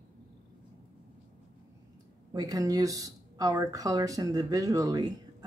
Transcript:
We can use our colors individually.